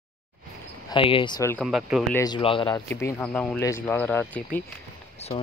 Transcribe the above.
Hi guys, welcome back to village vlogger RKP. நான் தான் village vlogger RKP. So